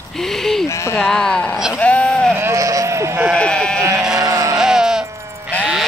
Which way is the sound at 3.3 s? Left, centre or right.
Centre.